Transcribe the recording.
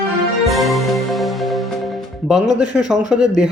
বাংলাদেশের সংসদের।